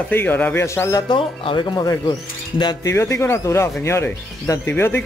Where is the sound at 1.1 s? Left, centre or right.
Left.